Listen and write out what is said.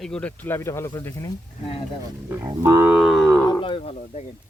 এই গরুটা একটু লাভিটা ভালো করে দেখে নিন। হ্যাঁ দেখো, সব লাভে ভালো দেখেন।